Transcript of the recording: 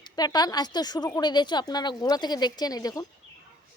Pattern আসতে শুরু করে দিয়েছে, আপনারা গোড়া থেকে দেখছেন। এই দেখুন।